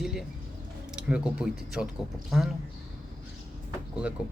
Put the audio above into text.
Ви купуєте чітко по плану. Коли